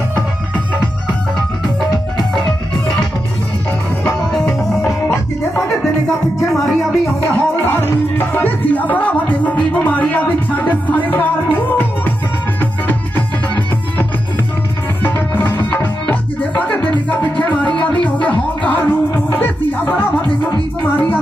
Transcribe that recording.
بھجدے بھجدے نگاہ پچھے ماری آ وی آؤندے حوالدار نوں۔ دیسیا بھراوا تینوں کی بیماری آ وی چھڈ سرکار نوں۔ بھجدے بھجدے نگاہ پچھے ماری آ وی آؤندے حوالدار نوں۔ دیسیا بھراوا تینوں کی بیماری آ۔